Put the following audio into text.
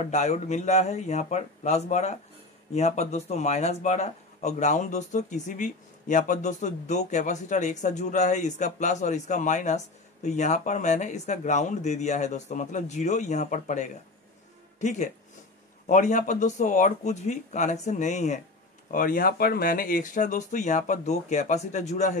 Diode मिल रहा है, यहाँ पर प्लस 12, यहाँ पर दोस्तों माइनस 12 और ग्राउंड दोस्तों किसी भी यहाँ पर दोस्तों दो कैपेसिटर एक साथ जुड़ रहा है, इसका प्लस और इसका माइनस, तो यहाँ पर मैंने इसका ग्राउंड दे दिया है दोस्तों, मतलब जीरो यहाँ पर पड़ेगा, ठीक है। और यहाँ पर दोस्तों और कुछ भी कनेक्शन नहीं है। और यहाँ पर मैंने एक्स्ट्रा दोस्तों यहाँ पर दो कैपेसिटर जुड़ा है।